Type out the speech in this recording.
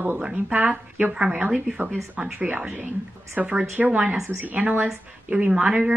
Learning path, you'll primarily be focused on triaging. So for a tier 1 SOC analyst, you'll be monitoring